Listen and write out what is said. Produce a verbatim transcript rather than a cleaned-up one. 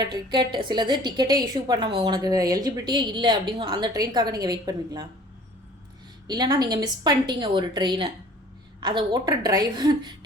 Ticket சிலது டிக்கெட்டே issue பண்ண உனக்கு எலிஜிபிலிட்டியே இல்லை அப்படின்னு அந்த ட்ரெயினுக்காக நீங்கள் வெயிட் பண்ணுவீங்களா? இல்லைன்னா நீங்கள் மிஸ் பண்ணிட்டீங்க ஒரு ட்ரெயினை, அதை ஓட்டுற டிரைவர்.